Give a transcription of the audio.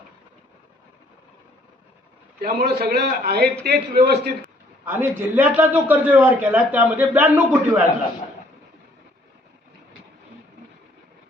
त्यामुळे सगळं आहे तेच व्यवस्थित. आणि जिल्ह्यातला जो कर्ज व्यवहार केला त्यामध्ये 92 कोटी व्याज लागला.